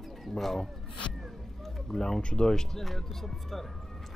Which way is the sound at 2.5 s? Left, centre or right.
Centre.